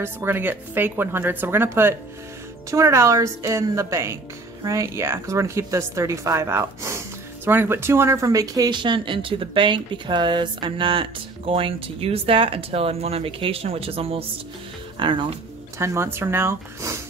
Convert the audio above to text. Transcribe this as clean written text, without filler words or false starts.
We're gonna get fake 100. So we're gonna put $200 in the bank, right? Yeah, because we're gonna keep this 35 out. So we're gonna put 200 from vacation into the bank because I'm not going to use that until I'm going on vacation, which is almost, I don't know, 10 months from now.